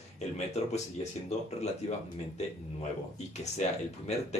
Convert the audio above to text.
El metro pues seguía siendo relativamente nuevo y que sea el primer